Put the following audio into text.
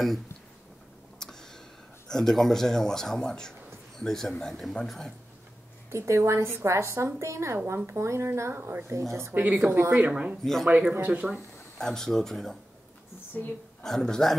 And the conversation was how much? They said 19.5. Did they want to scratch something at one point or not? Or they just went They give you complete freedom, right? Yeah. From what I hear from Searchlight? Absolute freedom. So you 100%. I